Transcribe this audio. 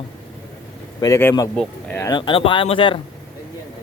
Pwede kayo mag-book. Ayan. Ano pangalan mo, sir?